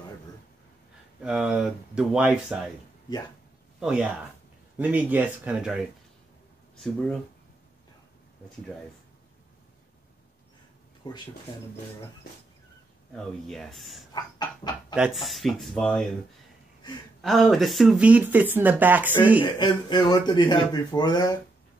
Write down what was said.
Driver. The wife side. Yeah. Oh, yeah. Let me guess what kind of driver. Subaru? What's he drive? Porsche Panamera. Oh, yes. That speaks volume. Oh, the sous vide fits in the back seat. And what did he have before that?